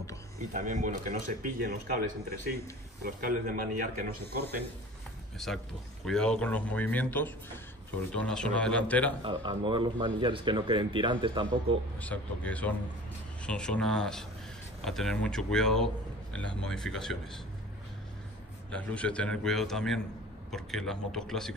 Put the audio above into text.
Y también, bueno, que no se pillen los cables entre sí, los cables de manillar que no se corten. Exacto, cuidado con los movimientos, sobre todo en la zona delantera. Al mover los manillares que no queden tirantes tampoco. Exacto, que son zonas a tener mucho cuidado en las modificaciones. Las luces, tener cuidado también, porque las motos clásicas